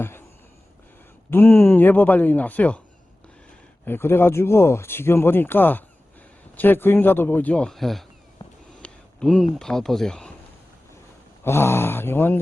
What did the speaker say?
눈 예보 발령이 났어요. 예, 그래가지고 지금 보니까 제 그림자도 보이죠. 예. 눈 다 보세요. 와, 이거.